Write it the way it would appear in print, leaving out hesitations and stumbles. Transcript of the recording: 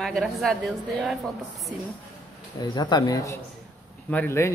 Mas graças a Deus deu a volta por cima. É, exatamente. Marilene.